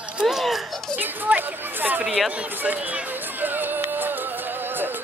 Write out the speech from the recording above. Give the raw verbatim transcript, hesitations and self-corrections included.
Так приятно писать.